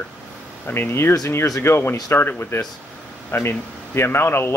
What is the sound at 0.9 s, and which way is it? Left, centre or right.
Speech, left.